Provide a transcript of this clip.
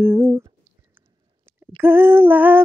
Good luck.